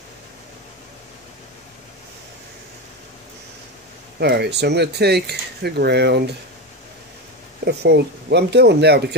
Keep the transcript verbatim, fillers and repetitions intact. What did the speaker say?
Alright, so I'm going to take the ground, I'm gonna fold. What I'm doing now, because